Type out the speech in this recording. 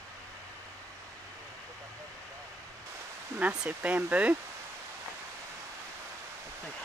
Massive bamboo.